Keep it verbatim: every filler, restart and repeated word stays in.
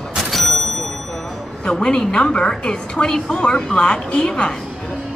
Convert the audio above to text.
The winning number is twenty-four black even.